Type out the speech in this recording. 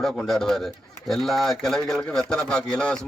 கொண்டாடுவாரு. எல்லா கிழவிகளுக்கும் வெத்தலை பாக்கு இலவசம்.